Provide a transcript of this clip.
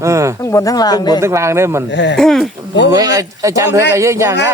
ทั้งบนทั้งล่าง ทั้งบนทั้งล่างเด้มัน รวย อาจารย์รวยก็เยอะอย่างนะ